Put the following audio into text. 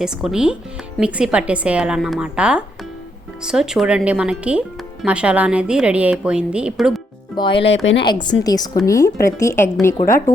వేసుకుని mixie పట్టేసేయాలన్నమాట. So చూడండి, మనకి మసాలా అనేది రెడీ అయిపోయింది. ఇప్పుడు బాయిల్ అయిపోయిన ఎగ్స్ని తీసుకుని ప్రతి ఎగ్ని కూడా 2